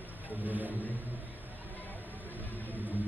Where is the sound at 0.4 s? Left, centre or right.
Right.